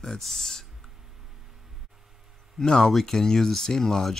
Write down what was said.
Now we can use the same logic.